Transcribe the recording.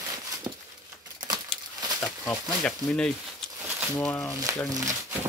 Tập hợp máy giặt mini mua trên.